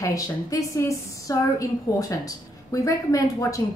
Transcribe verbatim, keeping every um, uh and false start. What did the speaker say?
This is so important. We recommend watching